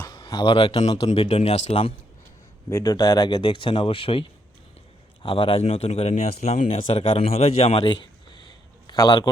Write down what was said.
আবারও একটা নতুন ভিডিও নিয়ে আসলাম। ভিডিওটা এর আগে দেখছেন অবশ্যই, আবার আজ নতুন করে নিয়ে আসলাম। নিয়ে আসার কারণ হলো যে আমার এই কালার।